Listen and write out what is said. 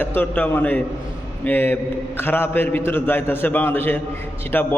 এতটা মানে খারাপের ভিতরে যাইতেছে বাংলাদেশে, সেটা।